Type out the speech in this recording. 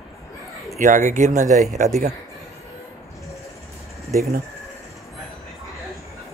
ये आगे गिर ना जाए राधिका, देखना।